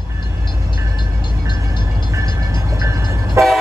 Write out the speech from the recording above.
(no speech)